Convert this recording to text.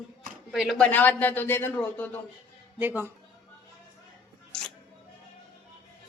પેલો બનાવવા જ નતો દેતો ને રોતો તો. દેખો.